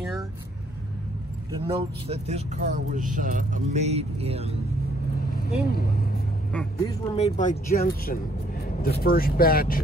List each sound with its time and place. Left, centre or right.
1.5 s speech: centre
5.3 s speech: left
6.5 s speech: centre
7.2 s speech: left